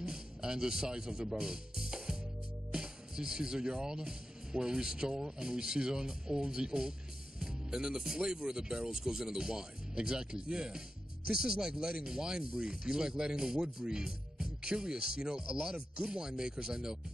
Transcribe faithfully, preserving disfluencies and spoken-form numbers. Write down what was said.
And the size of the barrel. This is the yard where we store and we season all the oak. And then the flavor of the barrels goes into the wine. Exactly. Yeah. This is like letting wine breathe. You like letting the wood breathe. I'm curious, you know, a lot of good winemakers I know,